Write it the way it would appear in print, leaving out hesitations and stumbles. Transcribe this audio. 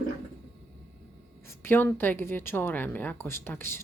W piątek wieczorem jakoś tak się.